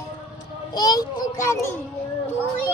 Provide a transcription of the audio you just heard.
এইটুখানি তুই।